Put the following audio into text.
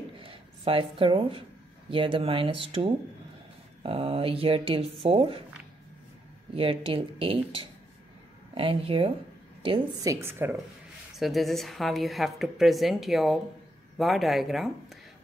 5 crore, here the minus 2, here till 4, here till 8, and here till 6 crore. So this is how you have to present your bar diagram.